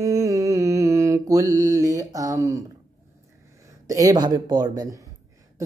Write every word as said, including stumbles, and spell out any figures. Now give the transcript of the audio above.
কুল্লি আমর। তো এইভাবে পড়বেন। তো।